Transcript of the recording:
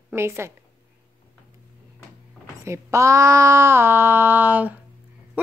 Mason. Say ball.